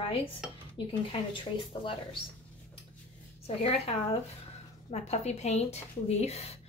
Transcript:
You can kind of trace the letters. So here I have my puffy paint leaf.